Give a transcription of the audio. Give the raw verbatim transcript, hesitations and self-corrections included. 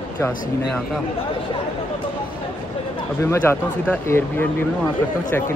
क्या सीन है यहाँ का। अभी मैं जाता हूँ सीधा एयरबीएनबी में, वहाँ करता हूँ चेक इन।